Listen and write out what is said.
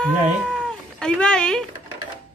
Ya, ¿eh? Ahí va, ¿eh?